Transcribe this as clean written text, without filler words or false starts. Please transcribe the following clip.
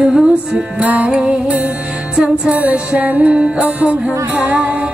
รู้สึกไหม ทั้งเธอและฉันก็คงห่างหาย